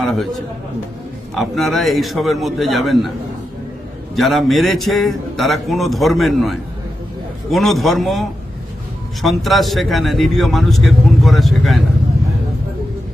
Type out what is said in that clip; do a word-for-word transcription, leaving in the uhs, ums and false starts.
মারা হয়েছে। আপনারা এইসবের মধ্যে যাবেন না। যারা মেরেছে তারা কোনো ধর্মের নয়। কোনো ধর্ম সন্ত্রাস শেখায় না, নিরীহ মানুষকে খুন করা শেখায় না।